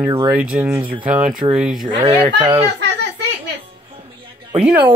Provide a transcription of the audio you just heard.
Your regions, your countries, your area codes. Everybody else has that sickness. Well, you know.